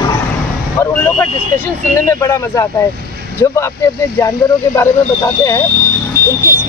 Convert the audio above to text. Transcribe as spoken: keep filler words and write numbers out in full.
और उन लोगों का डिस्कशन सुनने में बड़ा मज़ा आता है। जब अपने अपने जानवरों के बारे में बताते हैं, उनकी।